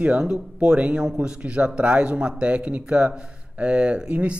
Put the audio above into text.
Porém é um curso que já traz uma técnica iniciante.